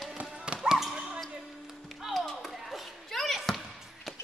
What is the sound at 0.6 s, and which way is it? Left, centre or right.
Basketball bounce, centre.